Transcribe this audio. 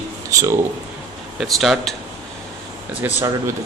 So let's get started with the